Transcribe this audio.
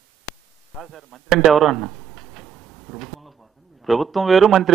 కాదు సార్, మంత్రి అంటే ఎవరు అన్న? ప్రభుత్వం వేరు, మంత్రి.